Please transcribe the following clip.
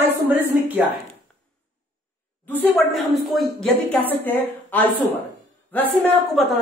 Isomerism क्या है? दूसरे वर्ड में हम इसको यह भी कह सकते हैं आइसोमर। वैसे मैं आपको बताना